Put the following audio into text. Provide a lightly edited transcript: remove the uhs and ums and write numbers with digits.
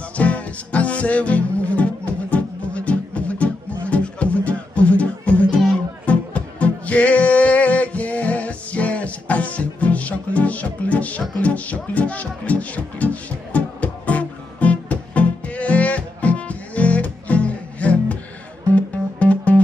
Yes, I say we moving, moving, moving, moving, moving, moving, moving, moving. Yeah, yes, yes. I say we chocolate, chocolate, chocolate, chocolate, chocolate, chocolate. Yeah, yeah, yeah.